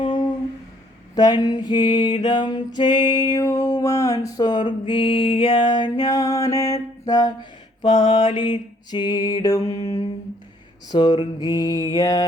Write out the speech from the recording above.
തൻഹിതം ചെയ്യുവാൻ സ്വർഗീയ ജ്ഞാനത്താൽ പാലിച്ചിടും. സ്വർഗീയ.